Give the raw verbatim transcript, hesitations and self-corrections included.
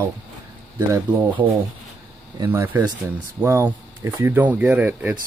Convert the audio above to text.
Did I blow a hole in my pistons? Well, if you don't get it, it's